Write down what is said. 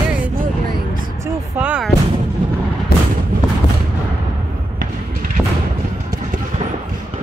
Smoke rings. Too far.